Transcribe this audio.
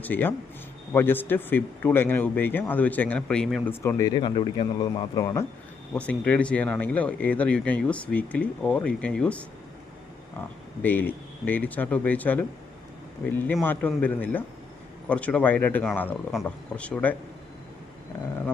ചെയ്യാം. അപ്പോൾ just fib tool എങ്ങനെ ഉപയോഗിക്കാം, അത് വെച്ച് എങ്ങനെ premium discount area കണ്ടുപിടിക്കാം എന്നുള്ളത് മാത്രമാണ്. അപ്പോൾ സ്വിംഗ് ട്രേഡ് ചെയ്യാനാണെങ്കിൽ either you can use weekly or you can use daily. Daily chart ഉപയോഗിച്ചാലും വലിയ മാറ്റമൊന്നും വരുന്നില്ല, കുറച്ചുകൂടെ വൈഡായിട്ട് കാണാമെന്നുള്ളൂ. കണ്ടോ, കുറച്ചുകൂടെ.